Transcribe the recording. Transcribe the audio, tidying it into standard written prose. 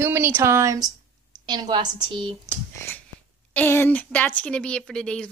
Too many times and a glass of tea. And that's going to be it for today's